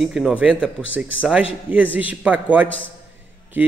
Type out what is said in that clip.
R$ 5,90 por sexagem, e existe pacotes que